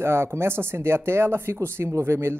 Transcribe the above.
Começa a acender a tela, fica o símbolo vermelho.